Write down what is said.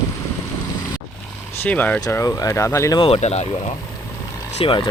ရှေ့မှာတော့ကျွန်တော်တို့အဲဒါအမှတ်လေးလမ်းမပေါ်တက်လာပြီပေါ့နော်ရှေ့မှာတော့။